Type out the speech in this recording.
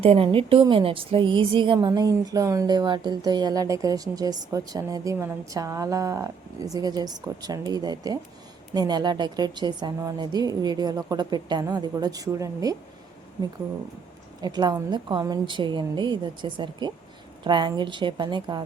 అంతేనండి, 2 మినిట్స్లో ఈజీగా మన ఇంట్లో ఉండే వాటితో ఎలా డెకరేషన్ చేసుకోవచ్చు అనేది మనం చాలా ఈజీగా చేసుకోవచ్చు అండి. ఇదైతే నేను ఎలా డెకరేట్ చేశాను అనేది వీడియోలో కూడా పెట్టాను, అది కూడా చూడండి. మీకు ఎట్లా ఉందో కామెంట్ చేయండి. ఇది వచ్చేసరికి ట్రయాంగిల్ షేప్ అనే కాదు.